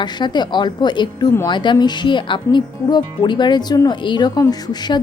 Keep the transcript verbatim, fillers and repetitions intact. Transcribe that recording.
তার সাথে অল্প একটু ময়দা মিশিয়ে আপনি পুরো পরিবারের জন্য এই রকম সুস্বাদু।